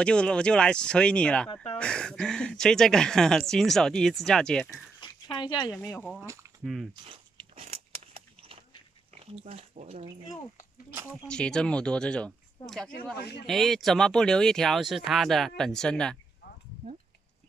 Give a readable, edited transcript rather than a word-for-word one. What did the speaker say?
我就来催你了，催这个新手第一次嫁接。看一下也没有活啊。嗯。应该活的。切这么多这种，哎，怎么不留一条是它的本身的？嗯。